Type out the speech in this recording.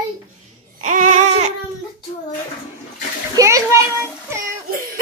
Here's Raylan's poop.